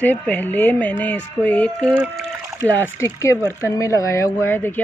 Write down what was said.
इससे पहले मैंने इसको एक प्लास्टिक के बर्तन में लगाया हुआ है। देखिए।